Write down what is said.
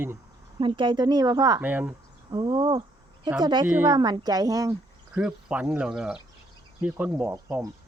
นี่ มั่นใจตัวนี้บ่พ่อ แม่น โอ้ เฮ็ดจั่งใดคือว่ามั่นใจแฮง คือฝันแล้วก็มีคนบอกพร้อม